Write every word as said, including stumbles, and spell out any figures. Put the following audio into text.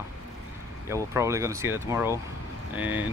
Yeah, we're probably gonna see that tomorrow. And.